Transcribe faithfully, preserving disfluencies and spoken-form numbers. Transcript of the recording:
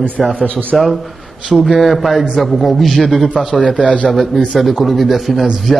Ministè Afè Sosyal. Si w gen, pa egzanp, ou obligé de toute façon d'interagir avec le ministère de l'Économie et des Finances via.